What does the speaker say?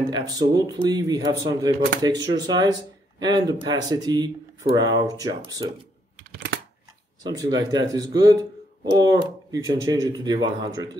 And absolutely we have some type of texture size and opacity for our job. So something like that is good, or you can change it to the 100.